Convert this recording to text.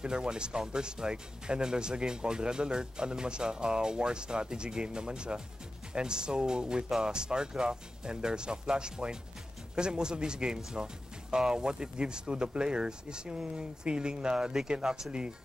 Popular one is Counter-Strike, and then there's a game called Red Alert. Ano naman siya, war strategy game naman siya. And so with StarCraft, and there's a Flashpoint. Kasi most of these games, no, what it gives to the players is yung feeling na they can actually